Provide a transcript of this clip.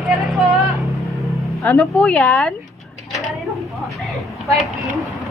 Pero po. Ano po yan? Wala rin po. Parking.